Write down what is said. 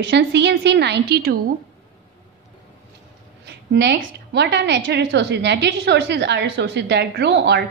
CNC 92. Next, what are natural resources? Natural resources are resources that grow or